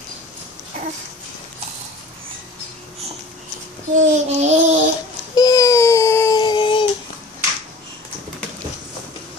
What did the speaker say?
Yay!